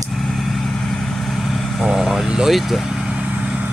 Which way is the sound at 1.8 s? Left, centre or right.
Centre.